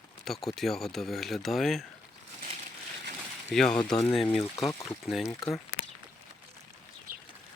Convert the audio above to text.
Так от ягода виглядає. Ягода не мілка, крупненька.